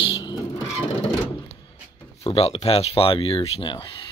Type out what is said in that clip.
For about the past 5 years now.